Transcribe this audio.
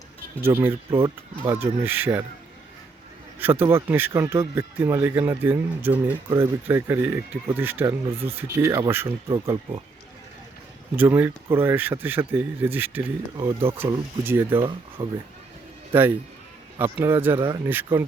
জমির প্লট বা জমির শেয়ার। শতভাগ নিষ্কণ্টক ব্যক্তি মালিকানাধীন জমি ক্রয় বিক্রয়কারী একটি প্রতিষ্ঠান নজরুল সিটি আবাসন প্রকল্প। জমির ক্রয়ের সাথে সাথেই রেজিস্ট্রি ও দখল বুঝিয়ে দেওয়া হবে। তাই আপনারা যারা নিষ্কণ্টক।